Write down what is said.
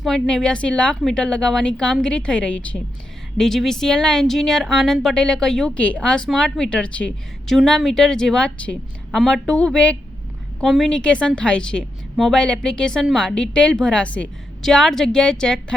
.89 lakh metre લગાવવાની કામગીરી થઈ રહી છે. ડીજીવીસીએલના એન્જિનિયર આનંદ પટેલે કહ્યું કે આ સ્માર્ટ મીટર છે, જૂના મીટર જેવા જ છે. આમાં two way communication થાય છે. મોબાઈલ એપ્લિકેશનમાં ડિટેલ ભરાશે, ચાર જગ્યાએ ચેક થાય.